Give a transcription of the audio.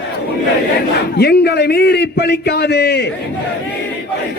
எங்களை மீறி பலிக்காது.